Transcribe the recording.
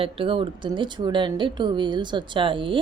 కరెక్ట్గా ఉడుకుతుంది. చూడండి, 2 విజిల్స్ వచ్చాయి.